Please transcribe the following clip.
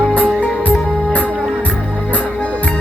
(no speech)